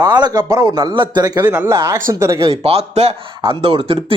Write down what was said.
நாளுக்கு அப்புறம் ஒரு நல்ல திரைக்கதை, நல்ல ஆக்ஷன் திரைக்கதை பார்த்த அந்த ஒரு திருப்தி.